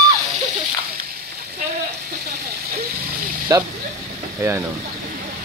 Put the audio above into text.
Ayan o.